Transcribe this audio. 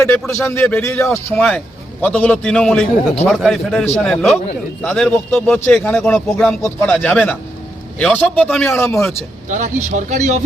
Deputation দিয়ে বেরিয়ে যাওয়ার সময় কতগুলো তৃণমূলী সরকারি ফেডারেশনের লোক, তাদের বক্তব্য হচ্ছে এখানে কোনো প্রোগ্রাম করা যাবে না। এই অসভ্যতামি আরম্ভ হয়েছে। তারা কি সরকারি?